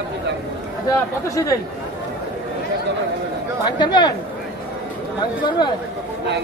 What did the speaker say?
আচ্ছা, 85 দেই। ভাঙতে পারবেন? ভাঙতে পারবেন?